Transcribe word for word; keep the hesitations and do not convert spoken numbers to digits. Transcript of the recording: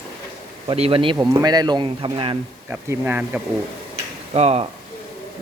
พอดีวันนี้ผมไม่ได้ลงทำงานกับทีมงานกับอู่ ก็